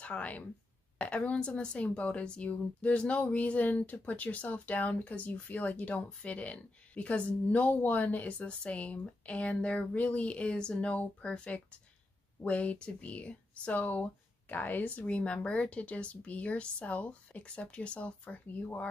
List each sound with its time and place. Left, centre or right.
0.0 s a woman's voice: left